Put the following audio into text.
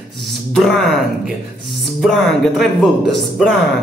Sbrang, sbrang, tre volte, sbrang.